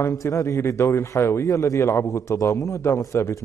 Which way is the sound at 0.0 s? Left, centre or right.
Left.